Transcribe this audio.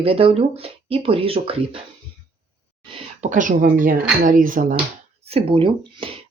Видавлю і поріжу кріп. Покажу вам, я нарізала цибулю.